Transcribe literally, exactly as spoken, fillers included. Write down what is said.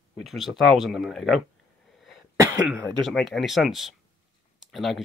which was a thousand a minute ago. It doesn't make any sense. And I can